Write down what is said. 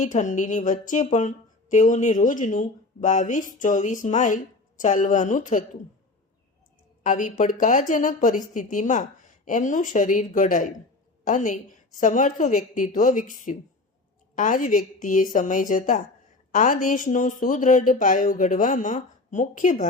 ઠંડીની વચ્ચે પણ તેઓને રોજનું 22-24 માઇલ ચાલવાનું થતું. આવી પડકારજનક પરિસ્થિતિમાં એમનું શરીર ઘડાયું અને સમર્થ વ્યક્તિત્વ વિકસ્યું. આ જ વ્યક્તિએ સમય જતાં આ દેશનો સુદૃઢ પાયો ઘડવામાં મુખ્ય.